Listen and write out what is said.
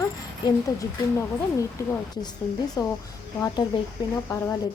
ఎంత జిడ్డున్నా కూడా నీట్గా వచ్చేస్తుంది. సో వాటర్ వేయకపోయినా పర్వాలేదు.